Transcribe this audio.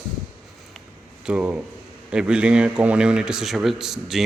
তো এই বিল্ডিংয়ে কমন ইউনিটিস হিসাবে জিম।